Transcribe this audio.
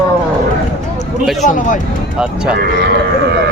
বেশ সুন্দর। আচ্ছা।